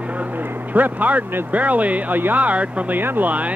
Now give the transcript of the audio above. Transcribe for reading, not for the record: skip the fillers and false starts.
Trip Harden is barely a yard from the end line.